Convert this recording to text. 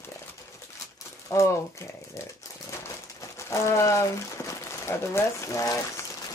Yet. Okay, there. Are the rest next?